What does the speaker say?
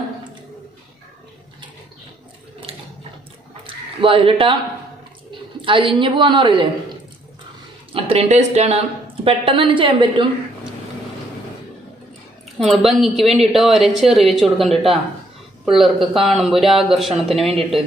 വായിലിട്ടാ അലിഞ്ഞു പോവാന്ന് പറയില്ലേ, അത്രയും ടേസ്റ്റാണ്. പെട്ടെന്ന് തന്നെ ചെയ്യാൻ പറ്റും. നമ്മൾ ഭംഗിക്ക് വേണ്ടിയിട്ട് ഓരോ ചെറി വെച്ച് കൊടുക്കണ്ട കേട്ടാ, പിള്ളേർക്ക് കാണുമ്പോൾ ഒരു ആകർഷണത്തിന് വേണ്ടിയിട്ട്.